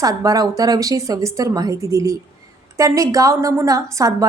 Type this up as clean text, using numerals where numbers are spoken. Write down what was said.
सातबारा उताराविषयी सविस्तर माहिती दिली. त्यांनी गाव नमुना सातबारा.